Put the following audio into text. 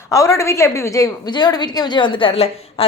அவரோட வீட்டில் எப்படி விஜயோட வீட்டுக்கே விஜய் வந்துட்டார்ல.